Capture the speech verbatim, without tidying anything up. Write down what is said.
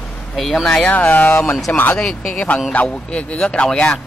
Thì hôm nay á, mình sẽ mở cái cái cái phần đầu cái, cái rớt cái đầu này ra.